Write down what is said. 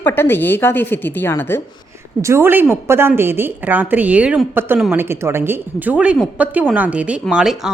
இந்த ஏகாதசி திதியானது ஜூலை 30ஆம் தேதி ராத்திரி 7:31 மணிக்கு தொடங்கி ஜூலை 31ஆம் தேதி மாலை